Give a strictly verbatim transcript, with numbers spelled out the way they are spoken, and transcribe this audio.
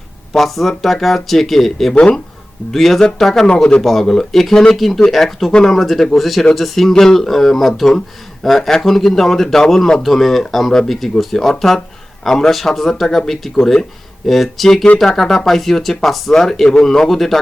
পাঁচ হাজার টাকা চেকে এবং দুই হাজার টাকা নগদে পাওয়া গেল। এখানে কিন্তু এক তখন আমরা যেটা করছি সেটা হচ্ছে সিঙ্গেল মাধ্যম, এখন কিন্তু আমাদের ডাবল মাধ্যমে আমরা বিক্রি করছি। অর্থাৎ আমরা সাত হাজার টাকা বিক্রি করে চেকে টাকাটা পাইছি হচ্ছে পাঁচ হাজার এবং নগদে টাকা।